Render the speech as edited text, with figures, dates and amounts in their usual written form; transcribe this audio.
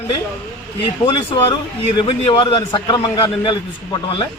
ఈ పోలీసు వారు, ఈ రెవెన్యూ వారు దాన్ని సక్రమంగా నిర్ణయాలు తీసుకుపోవడం వల్లే.